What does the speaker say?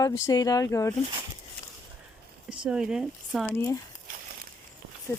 Bir şeyler gördüm. Şöyle bir saniye. Size.